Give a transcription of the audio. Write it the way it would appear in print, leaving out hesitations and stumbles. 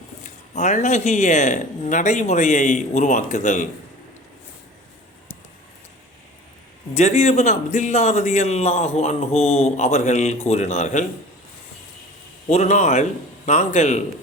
அழகிய நடைமுறையை உருவாக்குதல். ஜரீர் இப்னு அப்துல்லா ரலியல்லாஹு அன்ஹு அவர்கள் கூறினார்கள், ஒரு நாள் நாங்கள்